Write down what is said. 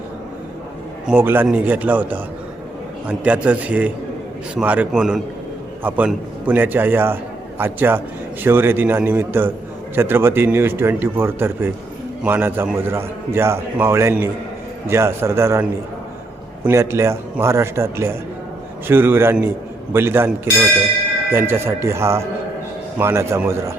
मोगलांनी घेतला होता आणि त्याचंच हे स्मारक म्हणून आपण पुण्याच्या या आजच्या शौर्यदिनानिमित्त छत्रपती न्यूज 24तर्फे मानाचा मुजरा. ज्या मावळ्यांनी, ज्या सरदारांनी, पुण्यातल्या महाराष्ट्रातल्या शूरवीरांनी बलिदान केलं होतं, त्यांच्यासाठी हा मानाचा मुजरा.